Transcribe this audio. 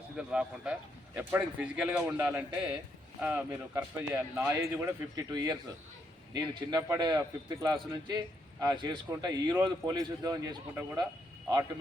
పరిస్థితులు రాకుండా ఎప్పటికి ఫిజికల్గా ఉండాలంటే మీరు కరెక్ట్గా చేయాలి. నా ఏజ్ కూడా 52 ఇయర్స్. నేను చిన్నప్పుడే 5th class నుంచి చేసుకుంటా ఈరోజు పోలీసు ఉద్యోగం చేసుకుంటా కూడా.